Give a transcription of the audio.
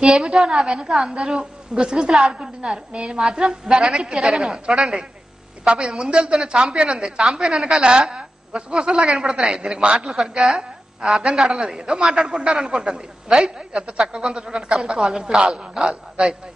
ఏమిటో నా వెనుక అందరూ గుసగుసలు ఆడుకుంటున్నారు, నేను మాత్రం వెనక్కి తిరగను. చూడండి, పాప ఇది ముందెళ్తున్న చాంపియన్ ఉంది, చాంపియన్ వెనకాల గుసగుసల్లా కనపడుతున్నాయి. దీనికి మాటలు సరిగ్గా అర్థం కావడం లేదు, ఏదో మాట్లాడుకుంటున్నారు అనుకుంటుంది. రైట్, ఎంత చక్కగా ఉందో చూడండి. Sir, caller call call right.